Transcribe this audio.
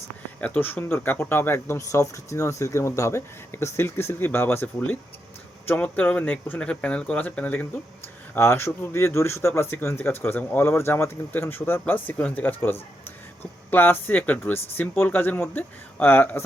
এত সুন্দর কাপড়টা হবে, একদম সফট চিনন সিল্কের মধ্যে হবে, একটা সিল্কি সিল্কি ভাব আছে ফুললি। চমৎকারভাবে নেক পোর্শন একটা প্যানেল করা আছে, প্যানেলে কিন্তু সুতো দিয়ে জরি সুতা প্লাস সিকোয়েন্স দিয়ে কাজ করা আছে এবং অল ওভার জামাতে কিন্তু এখানে সুতার প্লাস সিকোয়েন্স দিয়ে কাজ করা আছে। খুব ক্লাসি একটা ড্রেস, সিম্পল কাজের মধ্যে।